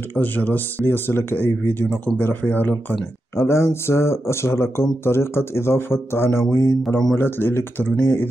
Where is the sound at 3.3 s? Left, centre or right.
Left.